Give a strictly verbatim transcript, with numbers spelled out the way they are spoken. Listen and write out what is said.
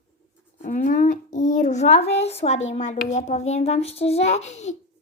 No i różowy słabiej maluję, powiem Wam szczerze.